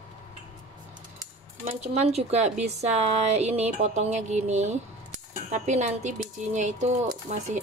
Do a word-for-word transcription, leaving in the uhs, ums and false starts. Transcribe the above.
Teman-teman juga bisa ini potongnya gini, tapi nanti bijinya itu masih.